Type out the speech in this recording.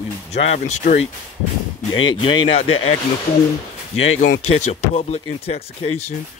You driving straight. You ain't out there acting a fool. You ain't gonna catch a public intoxication.